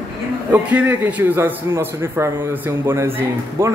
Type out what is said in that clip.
Eu queria que a gente usasse no nosso uniforme assim, um bonezinho.